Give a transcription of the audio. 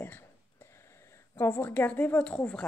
Quand vous regardez votre ouvrage,